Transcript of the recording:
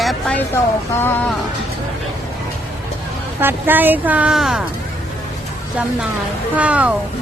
ไปต่อค่ะ ผัดไทยค่ะ จำหน่ายข้าว